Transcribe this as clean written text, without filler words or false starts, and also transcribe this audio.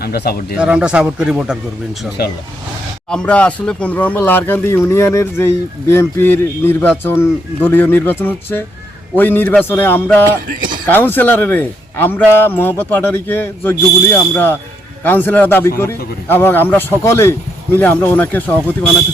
আমরা সাপোর্ট দিয়ে তারা আমরা সাপোর্ট করি, ভোটার করবো ইনশাল্লাহ। ইনশাল্লাহ। আমরা আসলে 15 নম্বর লাহারকান্দি ইউনিয়নের যেই বিএনপির নির্বাচন, দলীয় নির্বাচন হচ্ছে, ওই নির্বাচনে আমরা কাউন্সিলরের আমরা মোহাম্মদ পাটারিকে যোগ্য বলি আমরা কাউন্সিলর দাবি করি এবং আমরা সকলে মিলে আমরা ওনাকে সভাপতি বানাতে।